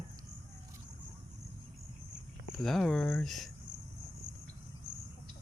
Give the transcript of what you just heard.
Flowers.